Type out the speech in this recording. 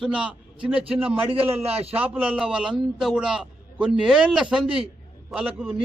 చిన్న చిన్న మడిగలల్లా షాపులల్లా వాళ్ళంతా కూడా కొన్ని ఏళ్ల సంధి వాళ్ళకు.